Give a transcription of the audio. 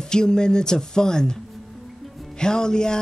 Few minutes of fun. Hell yeah.